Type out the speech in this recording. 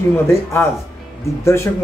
मध्ये आज दिग्दर्शक.